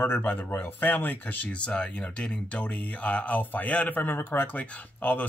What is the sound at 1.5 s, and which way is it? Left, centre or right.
Speech, left.